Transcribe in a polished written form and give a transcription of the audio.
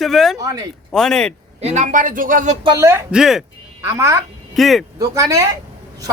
7 18। 18। এই নাম্বারে যোগাযোগ করলে জি। আমার কি দোকানে।